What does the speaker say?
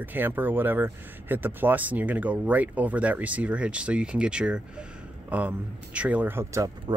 Camper or whatever, hit the plus and you're going to go right over that receiver hitch so you can get your trailer hooked up.